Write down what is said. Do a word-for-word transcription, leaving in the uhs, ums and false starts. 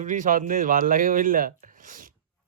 সন্দেশ ভাল লাগে বললা।